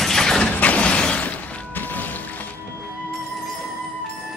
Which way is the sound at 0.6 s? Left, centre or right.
Centre.